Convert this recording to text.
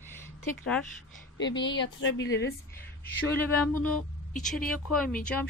Tekrar bebeğe yatırabiliriz. Şöyle ben bunu içeriye koymayacağım.